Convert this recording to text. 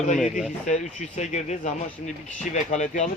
7 hisse, 3 hisse girdiği zaman şimdi bir kişi vekaleti alır.